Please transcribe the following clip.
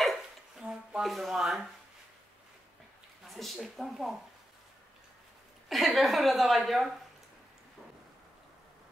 No, quando mai? Si è scelta un po'. E pure tovagliolo.